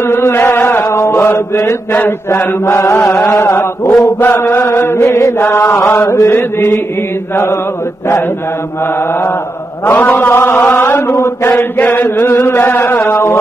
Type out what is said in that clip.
وابتسما، طوبى للعبد إذا اغتنما. رمضان تجلى.